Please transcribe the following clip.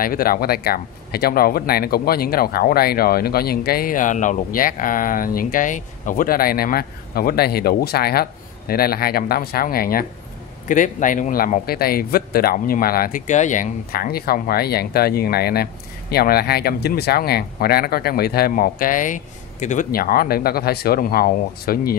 Tay vít tự động có tay cầm. Thì trong đầu vít này nó cũng có những cái đầu khẩu ở đây rồi, nó có những cái đầu lục giác, những cái đầu vít ở đây anh em á. Đầu vít đây thì đủ size hết. Thì đây là 286.000 nha. Cái tiếp đây cũng là một cái tay vít tự động nhưng mà là thiết kế dạng thẳng chứ không phải dạng T như này anh em. Cái dòng này là 296.000. Ngoài ra nó có trang bị thêm một cái vít nhỏ để chúng ta có thể sửa đồng hồ, sửa nhiều.